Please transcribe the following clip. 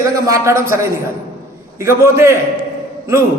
విధంగా మాట్లాడడం సరైనది కాదు. ఇకపోతే నువ్వు.